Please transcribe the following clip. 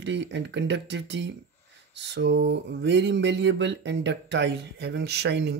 And conductivity, so very malleable and ductile, having shining.